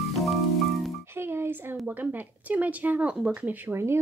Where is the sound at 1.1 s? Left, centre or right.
Right.